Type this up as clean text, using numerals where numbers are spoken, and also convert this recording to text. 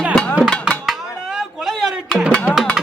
கொலை அறுக்க.